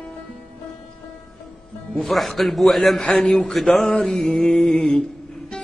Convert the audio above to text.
وفرح قلبه على محاني وكداري.